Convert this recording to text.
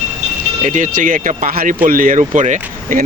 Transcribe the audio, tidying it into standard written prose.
এটি হচ্ছে গিয়ে একটা পাহাড়ি পল্লী, এর উপরে এখানে।